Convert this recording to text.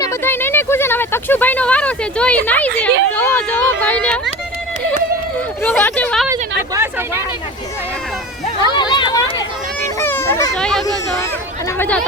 બધાય નહીં નહીં છે ને હવે તક્ષુભાઈ નો વારો છે, જોઈ નાઈ છે. જોવો જોવો ભાઈને રોવા જેવું આવે છે ને. આ બસ જોઈ શકો છો અને બધા.